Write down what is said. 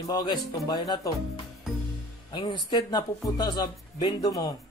Halimbawa guys, itong bahay na to. Ang instead na pupunta sa bendo mo,